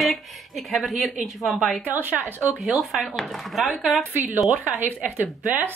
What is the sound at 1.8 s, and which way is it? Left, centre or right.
Speech, right.